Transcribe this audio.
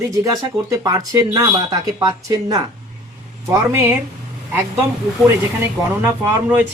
জিজ্ঞাসা করতে পারছেন না বা তাকে পাচ্ছেন না, ফর্মের একদম উপরে যেখানে গণনা ফর্ম রয়েছে।